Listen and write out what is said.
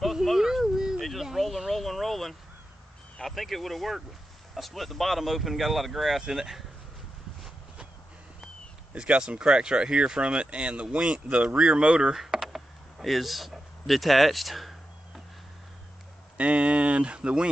Both motors, they just rolling, rolling, rolling. I think it would have worked. I split the bottom open, got a lot of grass in it. It's got some cracks right here from it, and the rear motor is detached, and the wing.